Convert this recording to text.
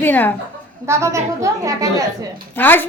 না। দাদা দেখো তো একা গেছে। আস।